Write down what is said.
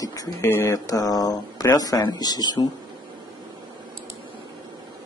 With Braveland Isuzu.